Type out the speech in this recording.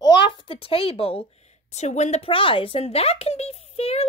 off the table to win the prize. And that can be fairly